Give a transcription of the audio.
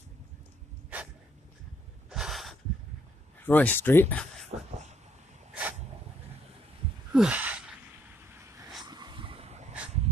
Roy Street.